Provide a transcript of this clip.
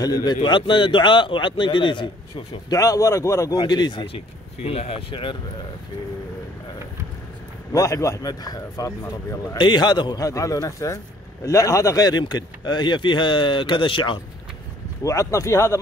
أهل البيت، وعطنا دعاء وعطنا إنجليزي. شوف شوف. دعاء ورق ورق وانجليزي. في لها شعر في واحد واحد. مدح فاطمة رضي الله عنها. اي هذا هو، هذا نفسه. لا هذا غير، يمكن هي فيها كذا شعار. وعطنا في هذا.